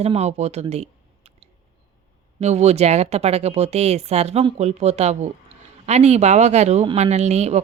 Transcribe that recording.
అవపోతుంది. నువ్వు జాగ్రత్త పడకపోతే సర్వం కోల్పోతావు అని బాబాగారు మనల్ని.